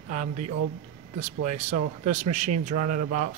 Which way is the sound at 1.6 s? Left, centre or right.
Centre.